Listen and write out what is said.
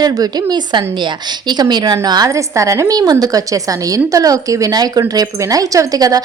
Beauty మీ సంధ్య. ఇక మీరు నన్ను ఆదరిస్తారని మీ ముందుకు వచ్చేసాను. ఇంతలోకి వినాయకుడు, రేపు వినాయక చవితి కదా.